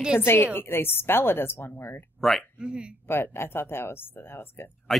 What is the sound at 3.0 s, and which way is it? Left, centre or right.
A woman's voice, left.